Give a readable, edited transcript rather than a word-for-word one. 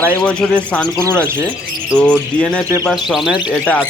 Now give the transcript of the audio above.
2.5 বছরের সানকনুর আছে, তো ডিএনএ পেপার সমেত এটা।